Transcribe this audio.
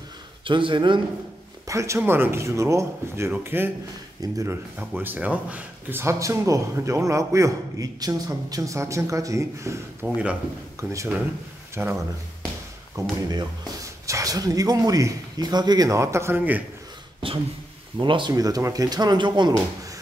전세는 8천만원 기준으로 이제 이렇게 임대를 받고 있어요. 4층도 이제 올라왔고요. 2층, 3층, 4층까지 동일한 컨디션을 자랑하는 건물이네요. 자, 저는 이 건물이 이 가격에 나왔다 하는 게 참 놀랍습니다. 정말 괜찮은 조건으로.